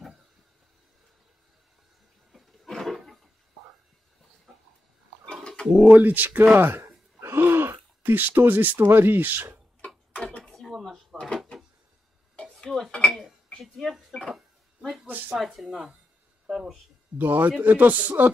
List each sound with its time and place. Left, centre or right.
2.3 s a sound: centre
5.8 s a man's voice: right
7.2 s throat clearing: right
8.7 s a man's voice: right
10.4 s drawer open or close: centre
12.6 s dishes: centre
14.1 s a sound: centre
15.0 s speech: right
15.3 s speech: centre
16.4 s a sound: centre
17.2 s a man's voice: right